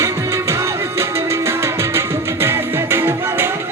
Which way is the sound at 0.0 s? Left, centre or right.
Right.